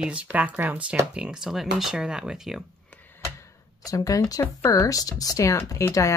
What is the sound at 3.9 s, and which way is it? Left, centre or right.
Speech, left.